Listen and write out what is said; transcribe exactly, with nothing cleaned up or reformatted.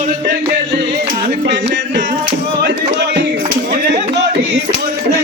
গেলে আর পেলে না। মনে করি।